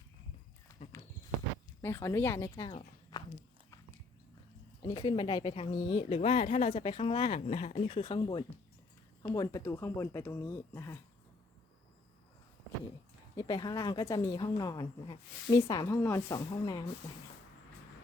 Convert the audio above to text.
แม่ขออนุญาตนะเจ้า อันนี้ขึ้นบันไดไปทางนี้ หรือว่าถ้าเราจะไปข้างล่างนะคะ อันนี้คือข้างบน ข้างบนประตูข้างบนไปตรงนี้นะคะ โอเค นี่ไปข้างล่างก็จะมีห้องนอนนะคะ มี3ห้องนอน2ห้องน้ำนะคะ